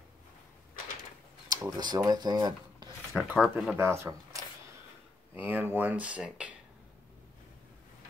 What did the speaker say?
Oh, this is the only thing. It's got carpet in the bathroom. And one sink.